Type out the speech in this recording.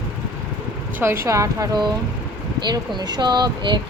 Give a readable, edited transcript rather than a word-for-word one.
618, এরকমই সব এক।